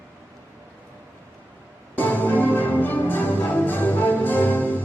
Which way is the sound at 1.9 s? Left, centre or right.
Left.